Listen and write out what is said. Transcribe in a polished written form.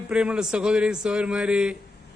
പ്രിയമുള്ള സഹോദരി സഹോദരന്മാരെ,